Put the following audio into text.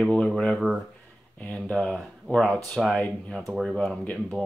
Or whatever, and or outside. You don't have to worry about them getting blown.